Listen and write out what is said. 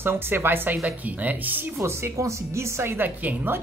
Você vai sair daqui, né? E se você conseguir sair daqui, hein? Não.